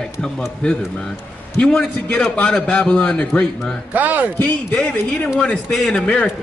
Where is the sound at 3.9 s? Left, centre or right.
Right.